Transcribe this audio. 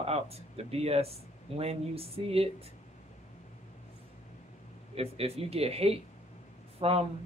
Out the BS when you see it. If you get hate from